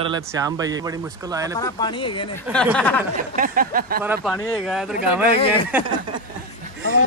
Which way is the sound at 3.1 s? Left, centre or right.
Right.